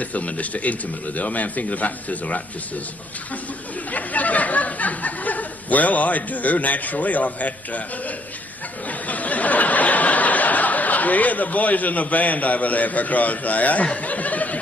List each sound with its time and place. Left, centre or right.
0.0 s speech: left
3.9 s speech: left
9.0 s a sound: left